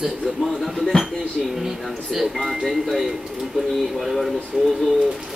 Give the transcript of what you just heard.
まあ、あとね、天心なんですけど、まあ、前回本当に我々の想像を